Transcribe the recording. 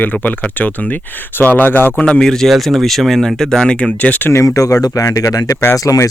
రూపాయలు ఖర్చు అవుతుంది. సో అలా కాకుండా మీరు చేయాల్సిన విషయం ఏంటంటే దానికి జస్ట్ నెమిటోగార్డు, ప్లాంట్ గార్డ్ అంటే ప్యాస్లమైసిన్.